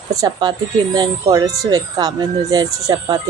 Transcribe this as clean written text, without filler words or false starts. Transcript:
അപ്പോൾ ചപ്പാത്തിക്ക് ഇന്ന് കുഴച്ച് വെക്കാം എന്ന് വിചാരിച്ച് ചപ്പാത്തി.